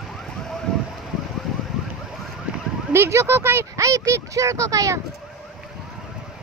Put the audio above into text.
Video ko kay, ay, picture ko kayo.